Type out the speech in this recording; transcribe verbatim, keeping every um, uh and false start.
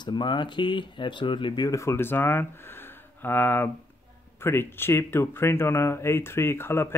The marquee, absolutely beautiful design. Uh, pretty cheap to print on a A three color paper.